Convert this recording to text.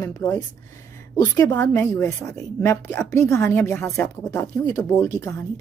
Employees. उसके बाद मैं यूएस आ गई। मैं अपनी कहानी अब यहाँ से आपको बताती हूँ, ये तो बोल की कहानी।